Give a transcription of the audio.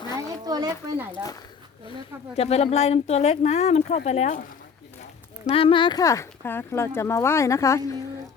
ไหนไอ้ตัวเล็กไปไหนแล้ว จะไปลำไรน้ำตัวเล็กนะ มันเข้าไปแล้ว มามาค่ะค่ะ เราจะมาไหว้นะคะ